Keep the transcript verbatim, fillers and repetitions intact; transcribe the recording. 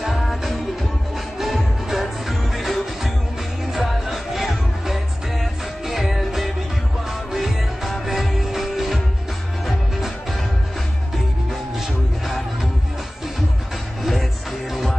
I do the woo woo woo. That Scooby Dooby Doo means I love you. Let's dance again, baby, you are in my veins. Baby, let me show you how to move your feet. Let's get wild.